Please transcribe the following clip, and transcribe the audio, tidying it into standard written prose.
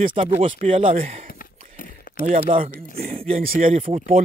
Tistna Blå spelar vi. Någon jävla gängseriefotboll.